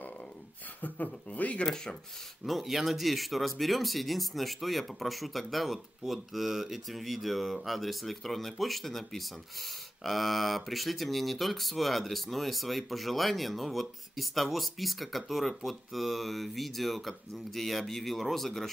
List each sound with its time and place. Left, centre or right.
0.7 s speech: left
2.4 s speech: centre